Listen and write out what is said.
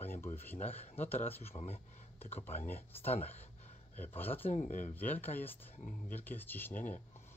Były w Chinach, no teraz już mamy te kopalnie w Stanach. Poza tym wielkie jest ciśnienie.